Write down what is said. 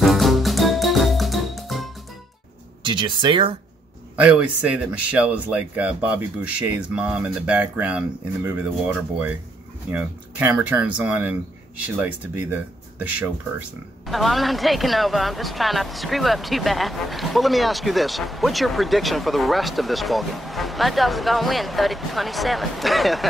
Did you see her? I always say that Michelle is like Bobby Boucher's mom in the background in the movie The Waterboy. You know, camera turns on and she likes to be the show person. Oh, I'm not taking over. I'm just trying not to screw up too bad. Well, let me ask you this. What's your prediction for the rest of this ballgame? My dogs are going to win 30-27.